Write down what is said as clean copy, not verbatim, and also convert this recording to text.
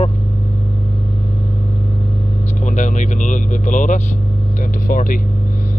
It's coming down even a little bit below that, down to 40.